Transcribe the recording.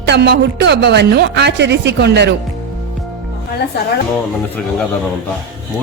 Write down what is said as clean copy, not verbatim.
ತಮ್ಮ ಹುಟ್ಟುಹಬ್ಬವನ್ನು ಆಚರಿಸಿಕೊಂಡರು. ಬಹಳ ಸರಳ. ನನ್ನ ಹೆಸರು ಗಂಗಾಧರ್ ಅಂತ.